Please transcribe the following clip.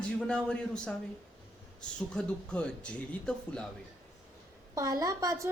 जीवनावरी रुसावे, सुख दुःख झेलीत फुलावे. पालापाचोळा.